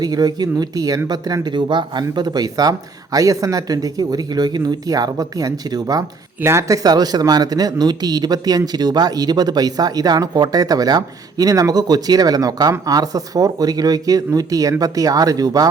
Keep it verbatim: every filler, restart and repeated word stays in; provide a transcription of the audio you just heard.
ഒരു കിലോയ്ക്ക് നൂറ്റി എൺപത്തിരണ്ട് രൂപ അൻപത് പൈസ. I S N R ട്വൻറ്റിക്ക് ഒരു കിലോയ്ക്ക് നൂറ്റി അറുപത്തി അഞ്ച് രൂപ. ലാറ്റക്സ് അറുപത് ശതമാനത്തിന് നൂറ്റി ഇരുപത്തിയഞ്ച് രൂപ ഇരുപത് പൈസ. ഇതാണ് കോട്ടയത്തെ വില. ഇനി നമുക്ക് കൊച്ചിയിലെ വില നോക്കാം. R S S four ഒരു കിലോയ്ക്ക് നൂറ്റി എൺപത്തി ആറ് രൂപ.